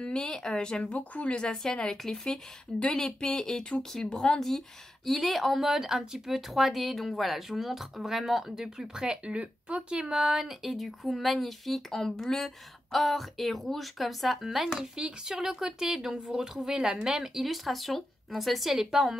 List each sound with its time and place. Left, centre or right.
0.0 s a woman's voice: centre